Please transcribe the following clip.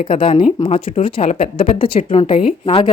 కదా అని. మా చుట్టూరు చాలా పెద్ద పెద్ద చెట్లు ఉంటాయి. నా